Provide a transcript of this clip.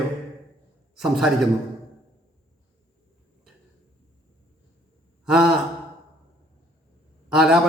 സംസാരിക്കുന്നു. ആ ആലാപനം.